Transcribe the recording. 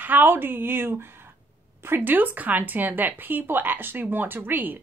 How do you produce content that people actually want to read?